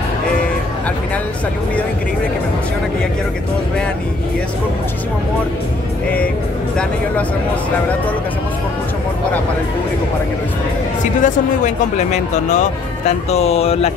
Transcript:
Al final salió un video increíble que me emociona, que ya quiero que todos vean y es con muchísimo amor. Danna y yo lo hacemos, la verdad, todo lo que hacemos con mucho amor para el público, para que lo disfruten. Sin duda es un muy buen complemento, ¿no? Tanto la